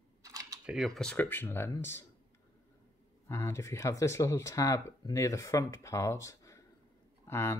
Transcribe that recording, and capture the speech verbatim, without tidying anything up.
Get your prescription lens, and if you have this little tab near the front part and